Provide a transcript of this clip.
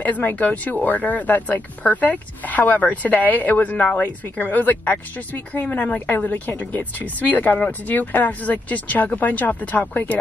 Is my go-to order that's like perfect. However, today it was not light sweet cream. It was like extra sweet cream, and I'm like, I literally can't drink it. It's too sweet. Like, I don't know what to do. And Max was like, just chug a bunch off the top quick and